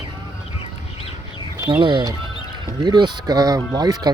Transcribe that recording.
அதனால் videos voice.